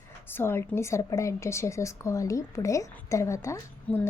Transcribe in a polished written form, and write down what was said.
సాల్ట్ని సరిపడా అడ్జస్ట్ చేసేసుకోవాలి ఇప్పుడే. తర్వాత ముందు.